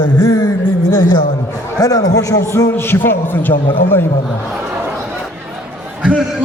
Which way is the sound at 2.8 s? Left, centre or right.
Left.